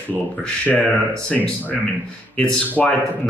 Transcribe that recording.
Flow per share, same story. I mean, it's quite